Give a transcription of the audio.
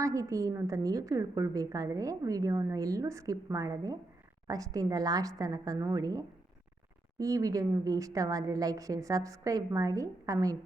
ಮಾಹಿತಿ ಏನು ಅಂತ ನೀವು ತಿಳ್ಕೊಳ್ಬೇಕಾದ್ರೆ ವಿಡಿಯೋವನ್ನು ಎಲ್ಲೂ ಸ್ಕಿಪ್ ಮಾಡದೆ ಫಸ್ಟಿಂದ ಲಾಸ್ಟ್ ತನಕ ನೋಡಿ. ಈ ವಿಡಿಯೋ ನಿಮಗೆ ಇಷ್ಟವಾದರೆ like, share, subscribe ಮಾಡಿ, ಕಮೆಂಟ್.